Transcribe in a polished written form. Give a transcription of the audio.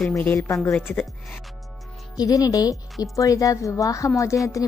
മീഡിയയിൽ പങ്കുവച്ചത്. ഇതിനിടെ ഇപ്പോഴിതാ വിവാഹമോചനത്തിന്.